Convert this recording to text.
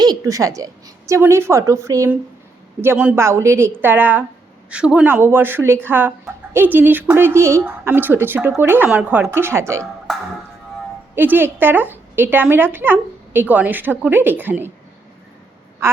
একটু সাজাই। যেমন এই ফটো ফ্রেম, যেমন বাউলের একতারা, শুভ নববর্ষ লেখা, এই জিনিসগুলো দিয়েই আমি ছোটো ছোটো করে আমার ঘরকে সাজাই। এই যে একতারা, এটা আমি রাখলাম এই গণেশ ঠাকুরের এখানে।